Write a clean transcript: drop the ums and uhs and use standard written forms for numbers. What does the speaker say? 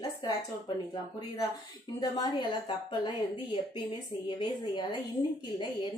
Scratch out பண்ணிக்கலாம். புரியுதா? இந்த மாதிரி எல்லாம் தப்பெல்லாம் வந்து எப்பயுமே செய்யவே செய்யாத. இன்னைக்கு இல்லை.